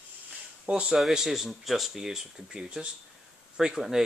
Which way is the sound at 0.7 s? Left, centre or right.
Centre.